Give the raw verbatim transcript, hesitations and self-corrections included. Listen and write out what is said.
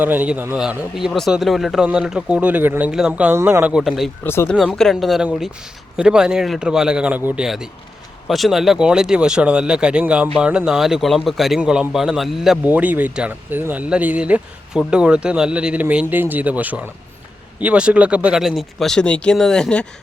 പറഞ്ഞാൽ എനിക്ക് തന്നതാണ്. അപ്പോൾ ഈ പ്രസവത്തിൽ ഒരു ലിറ്റർ ഒന്നര ലിറ്റർ കൂടുതൽ കിട്ടണമെങ്കിൽ നമുക്ക് അതൊന്നും കണക്ക് കൂട്ടണ്ട. ഈ പ്രസവത്തിൽ നമുക്ക് രണ്ട് നേരം കൂടി ഒരു പതിനേഴ് ലിറ്റർ പാലൊക്കെ കണക്ക് കൂട്ടിയാൽ മതി. പശു നല്ല ക്വാളിറ്റി പശുവാണ്. നല്ല കരിങ്കാമ്പാണ്, നാല് കുളമ്പ് കരിങ്കുളമ്പാണ്, നല്ല ബോഡി വെയിറ്റാണ്. ഇത് നല്ല രീതിയിൽ ഫുഡ് കൊടുത്ത് നല്ല രീതിയിൽ മെയിൻറ്റെയിൻ ചെയ്ത പശുവാണ്. ഈ പശുക്കളൊക്കെ ഇപ്പോൾ കണ്ടില്ലേ, പശു നിൽക്കുന്നത് തന്നെ.